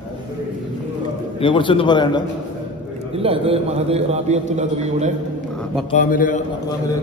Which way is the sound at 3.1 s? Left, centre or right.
Centre.